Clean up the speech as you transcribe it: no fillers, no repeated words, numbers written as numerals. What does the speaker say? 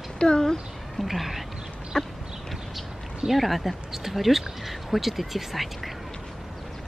Да. Ура! Я рада, что Варюшка хочет идти в садик.